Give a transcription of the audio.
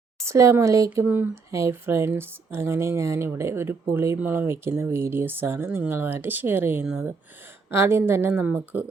അസ്സലാമു അലൈക്കും. Hi friends, അങ്ങനെ ഞാനിവിടെ ഒരു പുളിമുളം വയ്ക്കുന്ന വീഡിയോസാണ് നിങ്ങളുമായിട്ട് ഷെയർ ചെയ്യുന്നത്. ആദ്യം തന്നെ നമുക്ക്